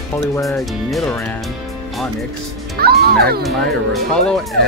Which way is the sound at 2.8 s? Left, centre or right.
Right.